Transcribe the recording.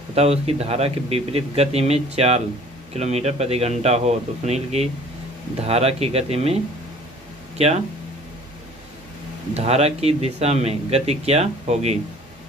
तथा उसकी धारा के विपरीत गति में चाल किलोमीटर प्रति घंटा हो तो सुनील की धारा की गति में क्या, धारा की दिशा में गति क्या होगी।